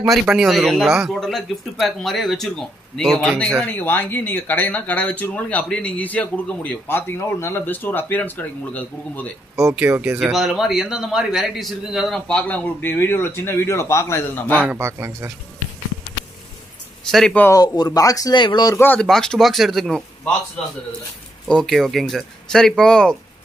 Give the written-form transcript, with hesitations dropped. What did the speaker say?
மாதிரி பண்ணி வந்துருங்களா? டோட்டலா கிஃப்ட் பேக் மாதிரியே வச்சிருக்கோம். நீங்க வந்தீங்கன்னா நீங்க வாங்கி நீங்க கடைனா கடை வச்சிருக்கவங்களுக்கு அப்படியே நீங்க ஈஸியா கொடுக்க முடியும். பாத்தீங்கன்னா ஒரு நல்ல பெஸ்ட் ஒரு அப்பியரன்ஸ் கிடைக்கும் உங்களுக்கு அது கொடுக்கும்போதே. Okay okay sir. இப்போ அதுல மாதிரி எந்தெந்த மாதிரி வெரைட்டிஸ் இருக்குங்கிறத நம்ம பார்க்கலாம். உங்களுக்கு வீடியோல சின்ன வீடியோல பார்க்கலாம். இதுல நம்ம வாங்க பார்க்கலாங்க சார். சார் இப்போ ஒரு பாக்ஸில் எவ்வளோ இருக்கோ அது box to box எடுத்துக்கணும். பாக்ஸ் தான் சார் இதுல. ஓகே ஓகேங்க சார். சார் இப்போ